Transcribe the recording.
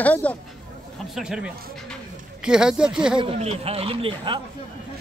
هذا 1500. كي هذا كي هذا. المليحه المليحه.